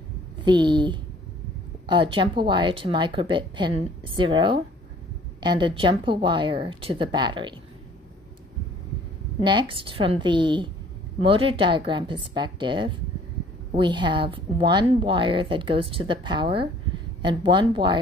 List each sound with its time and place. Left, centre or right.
0.5 s a woman's voice: centre
9.4 s a woman's voice: centre